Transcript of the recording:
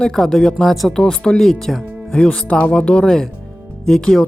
19 століття Гюстава Доре, який